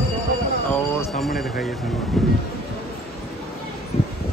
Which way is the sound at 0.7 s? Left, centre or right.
Centre.